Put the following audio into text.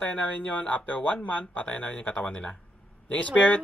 Na rin yon after one month, patay na rin yung katawan nila. Yung spirit.